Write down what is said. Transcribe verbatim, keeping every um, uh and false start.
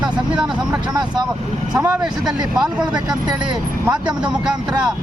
ಸಂವಿಧಾನ ಸಂರಕ್ಷಣಾ ಸಮಾವೇಶದಲ್ಲಿ ಪಾಲ್ಗೊಳ್ಬೇಕಂತೇಳಿ ಮಾಧ್ಯಮದ ಮುಖಾಂತರ.